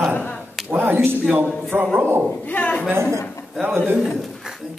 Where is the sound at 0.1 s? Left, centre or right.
Left.